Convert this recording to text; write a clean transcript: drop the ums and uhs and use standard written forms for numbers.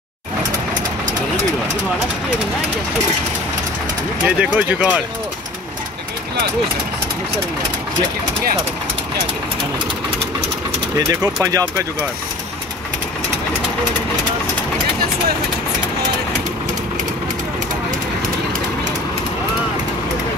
ये देखो जुगाड़। ये देखो पंजाब का जुगाड़।